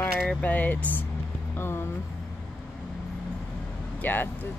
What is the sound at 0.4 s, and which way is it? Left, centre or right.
Speech, left.